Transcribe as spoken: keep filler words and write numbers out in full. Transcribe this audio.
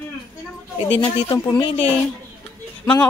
Pwede na ditong pumili. Mga